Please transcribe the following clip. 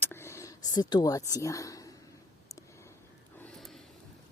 Ситуація.